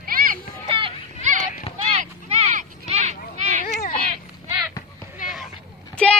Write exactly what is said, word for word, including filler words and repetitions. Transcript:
Max, Max, Max, Max, Max, Max, Max, Max.